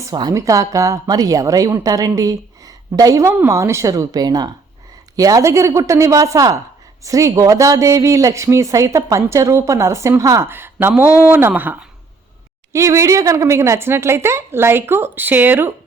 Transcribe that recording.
స్వామి కాక మరి ఎవరై ఉంటారండి? దైవం మానుష రూపేణ. యాదగిరిగుట్ట నివాస శ్రీ గోదాదేవి లక్ష్మీ సహిత పంచరూప నరసింహ నమో నమః. ఈ వీడియో కనుక మీకు నచ్చినట్లయితే లైకు, షేరు,